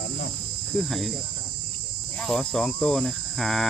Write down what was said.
คือให้ขอสองโต้นะ